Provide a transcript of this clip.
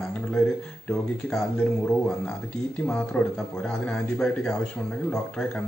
അങ്ങനെയുള്ളൊരു രോഗിക്ക് കാലിലൊരു മുറിവ് വന്ന് അത് TT മാത്രം എടുത്താൽ പോരാ, അതിന് ആൻറ്റിബയോട്ടിക് ആവശ്യമുണ്ടെങ്കിൽ ഡോക്ടറെ കണ്ട്.